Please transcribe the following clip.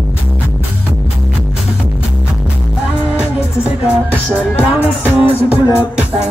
Bang, it's a stick up. Shut it down as soon as we pull up. Bang.